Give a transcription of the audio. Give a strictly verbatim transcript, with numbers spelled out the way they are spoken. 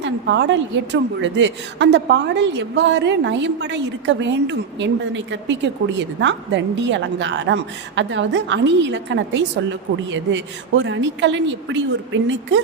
தன் பாடல் இயற்றும் பொழுது அந்த பாடல் எவ்வாறு நயம்பட இருக்க வேண்டும் என்பதனை கற்பிக்கக்கூடியது தான் தண்டி அலங்காரம். அதாவது அணி இலக்கணத்தை சொல்லக்கூடியது. ஒரு அணிகலன் எப்படி ஒரு பெண்ணுக்கு.